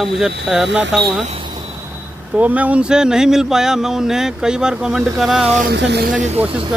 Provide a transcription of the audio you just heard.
मुझे ठहरना था वहाँ, तो मैं उनसे नहीं मिल पाया। मैं उन्हें कई बार कमेंट करा और उनसे मिलने की कोशिश।